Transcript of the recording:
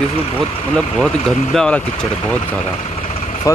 इसमें बहुत मतलब बहुत गंदा वाला कीचड़ है, बहुत ज़्यादा।